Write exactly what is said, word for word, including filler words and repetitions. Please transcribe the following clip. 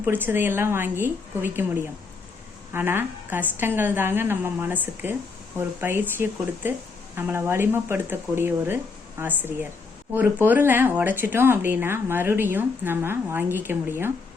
பிடிச்சதையெல்லாம் வாங்கி குவிக்க முடியும். ஆனால் கஷ்டங்கள் தாங்க நம்ம மனசுக்கு ஒரு பயிற்சியை கொடுத்து நம்மளை வலிமைப்படுத்தக்கூடிய ஒரு ஆசிரியர். ஒரு பொருளை உடைச்சிட்டோம் அப்படின்னா மறுபடியும் நம்ம வாங்கிக்க முடியும்.